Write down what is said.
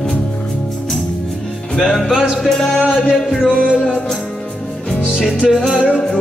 Men vad spelar det för roll att sitter här och